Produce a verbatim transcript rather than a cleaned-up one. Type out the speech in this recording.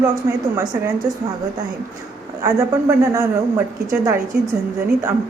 ब्लॉग्समध्ये तुम्हा सगळ्यांचं स्वागत आहे. आज आपण बनवणार आहोत मटकीच्या डाळीची झणझणीत आमटी.